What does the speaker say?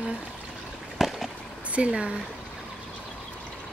Sila.